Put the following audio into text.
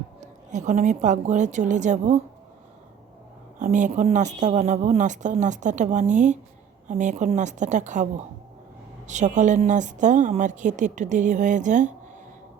এখন আমি পাকঘরে চলে যাব। আমি এখন নাস্তা বানাবো। নাস্তাটা বানিয়ে আমি এখন নাস্তাটা খাবো। সকালের নাস্তা আমার খেতে একটু দেরি হয়ে যায়।